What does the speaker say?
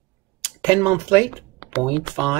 10 months late, 0.5.